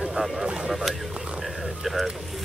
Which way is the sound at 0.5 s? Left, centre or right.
Right.